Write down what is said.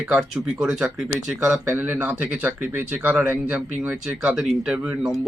কার চুপি করে চাকরি পেয়েছে, কারা প্যানেলে না থেকে চাকরি পেয়েছে, কারা র্যাঙ্ক জাম্পিং হয়েছে, কাদের ইন্টারভিউয়ের নম্বর।